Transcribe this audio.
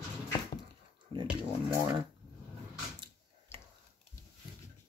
I'm gonna do one more.